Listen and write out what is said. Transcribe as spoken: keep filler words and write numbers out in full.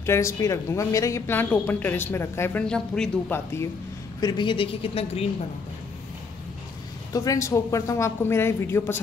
Terrace पे ही रख दूंगा। मेरा ये plant open terrace में रखा है फ्रेंड्स, जहाँ पूरी धूप आती है, फिर भी ये देखिए कितना ग्रीन बना हुआ है। तो फ्रेंड्स होप करता हूँ आपको मेरा ये वीडियो पसंद।